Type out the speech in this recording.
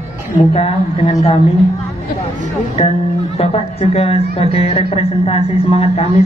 Muka dengan kami, dan Bapak juga sebagai representasi semangat kami.